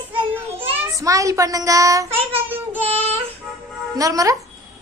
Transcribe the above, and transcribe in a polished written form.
Smile பண்ணுங்க. இன்னொரு முறை.